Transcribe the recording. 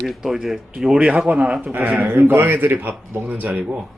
여기 또 이제 요리하거나 좀 그럴 수 있는 네, 공간. 고양이들이 밥 먹는 자리고.